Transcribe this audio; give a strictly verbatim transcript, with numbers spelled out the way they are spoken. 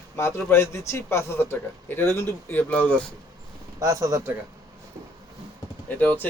মাত্র প্রাইস দিচ্ছি পাঁচ হাজার টাকা। এটারও কিন্তু ব্লাউজ আছে, পাঁচ হাজার টাকা। এটা হচ্ছে।